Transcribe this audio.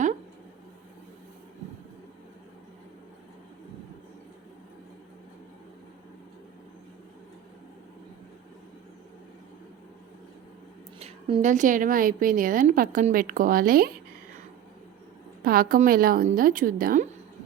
ఉండలు చేయడం అయిపోయింది కదా, పక్కన పెట్టుకోవాలి. పాకం ఎలా ఉందో చూద్దాం.